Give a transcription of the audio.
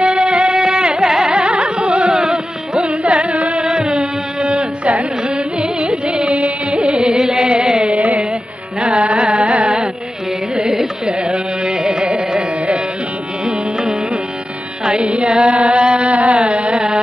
உந்தன் சந்நிதியிலே நான் இருக்க வேணும் ஐயா.